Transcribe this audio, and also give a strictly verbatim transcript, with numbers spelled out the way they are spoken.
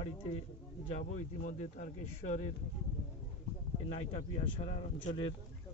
বাড়িতে যাব। ইতিমধ্যে তারকেশ্বরের নাইটা পিয়াসারার অঞ্চলের।